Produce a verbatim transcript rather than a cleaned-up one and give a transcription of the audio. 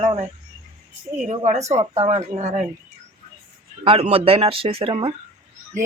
ఉన్నాయి. మీరు కూడా చూస్తామంటున్నారండి. ఆడు ముద్దాయిని అరెస్ట్ చేశారమ్మా?